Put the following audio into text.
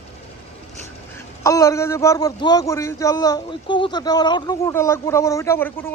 আল্লাহর কাছে বারবার দোয়া করি যে আল্লাহ, ওই কবুতরটা আমার অন্য কোনোটা লাগবো না, আমার ওইটা আমার কোনো।